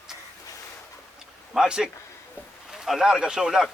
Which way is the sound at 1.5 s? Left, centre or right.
Centre.